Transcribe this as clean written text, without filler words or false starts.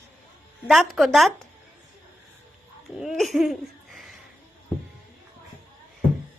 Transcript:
দাঁত কো দাঁত।